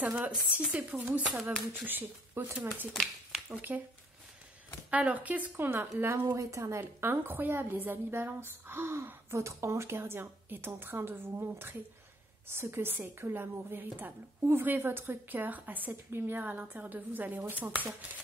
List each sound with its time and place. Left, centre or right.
0.0 s a woman's voice: centre
3.0 s a sound: centre
3.5 s a woman's voice: right
4.9 s a woman's voice: right
6.3 s a woman's voice: right